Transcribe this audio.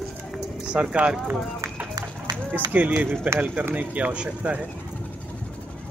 सरकार को इसके लिए भी पहल करने की आवश्यकता है।